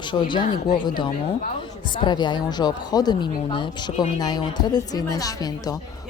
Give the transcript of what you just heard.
Przyodziani głowy domu sprawiają, że obchody Mimuny przypominają tradycyjne święto.